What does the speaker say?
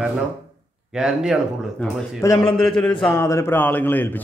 കാരണം ഗ്യാരണ്ടിയാണ് ഫുള്ള്. നമ്മൾ ഇപ്പം നമ്മളെന്താ വെച്ചാൽ ഒരു സാധനം ഇപ്പോൾ ആളുകളെ ഏൽപ്പിച്ചു.